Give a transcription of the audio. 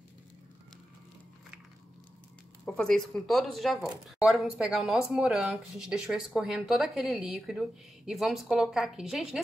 Vou fazer isso com todos e já volto. Agora vamos pegar o nosso morango, que a gente deixou escorrendo todo aquele líquido, e vamos colocar aqui. Gente,